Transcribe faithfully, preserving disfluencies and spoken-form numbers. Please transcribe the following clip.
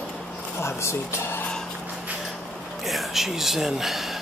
I'll have a seat. Yeah, she's in.